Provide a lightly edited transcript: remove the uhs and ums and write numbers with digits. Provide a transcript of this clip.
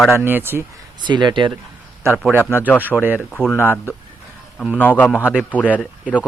Order নিয়েছি, সিলেটের, তারপরে আপনার যশোরের, খুলনার, নওগাঁ মহাদেবপুরের, এরকম।